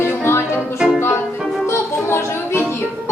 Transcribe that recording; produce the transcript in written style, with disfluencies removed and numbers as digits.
Матінку шукати, хто поможе у біді?